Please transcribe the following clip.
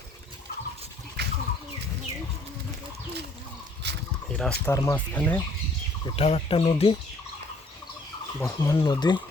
এই রাস্তার মাঝখানে এটাও একটা নদী, বহমান নদী।